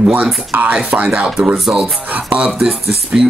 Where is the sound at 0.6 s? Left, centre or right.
Right.